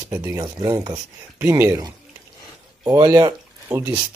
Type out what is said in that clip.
Pedrinhas brancas. Primeiro, olha